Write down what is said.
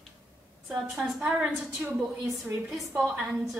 The transparent tube is replaceable and